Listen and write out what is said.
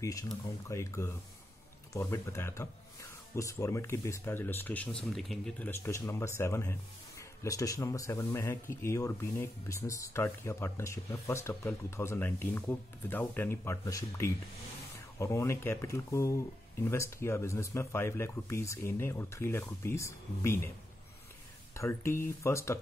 Account का एक format बताया था, उस फॉर्मेट के बेस पर आज इलस्ट्रेशन हम देखेंगे। तो इलस्ट्रेशन नंबर 7 है। इलस्ट्रेशन नंबर 7 में है कि ए और बी ने एक बिजनेस स्टार्ट किया पार्टनरशिप में 1 अप्रैल 2019 को without any partnership deed, और उन्होंने कैपिटल को इन्वेस्ट किया बिजनेस में 5 लाख रुपीस ए ने और 3 लाख रुपीस बी ने। 31।